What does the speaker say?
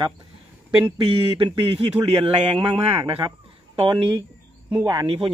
ครับ เป็นปีที่ทุเรียนแรงมากๆนะครับ ตอนนี้เมื่อวานนี้พ่อ